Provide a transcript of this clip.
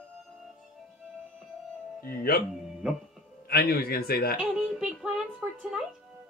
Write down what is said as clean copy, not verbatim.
Yep. Nope. I knew he was going to say that. Any big plans for tonight?